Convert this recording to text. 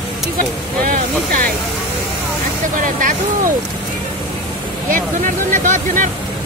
হ্যাঁ, মিশাই আস্তে করে দাদু, একজনের জন্য 10 জনের।